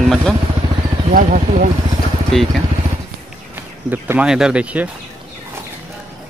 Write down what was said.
मतलब ठीक है। दीप्तमान इधर देखिए।